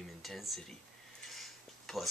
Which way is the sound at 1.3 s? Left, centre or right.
Centre.